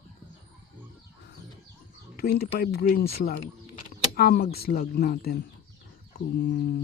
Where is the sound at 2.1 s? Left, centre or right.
Left.